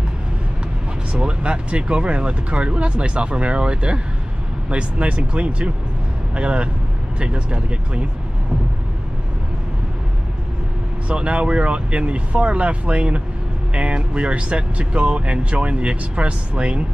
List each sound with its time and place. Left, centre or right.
1.1 s speech: right
11.1 s speech: right